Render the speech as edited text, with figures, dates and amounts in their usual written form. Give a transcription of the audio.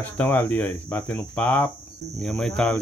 Estão ali, aí, batendo papo. Minha mãe tá ali.